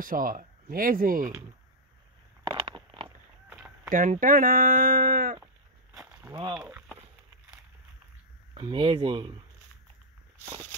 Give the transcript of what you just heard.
Amazing. Tan. Wow. Amazing.